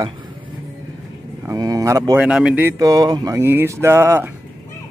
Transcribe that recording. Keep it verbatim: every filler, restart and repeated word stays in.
Ang hanap buhay namin dito, mangingisda.